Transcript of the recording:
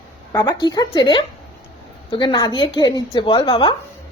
বাবা কি খাচ্ছে রে? তোকে না দিয়ে খেয়ে নিচ্ছে, বল বাবা।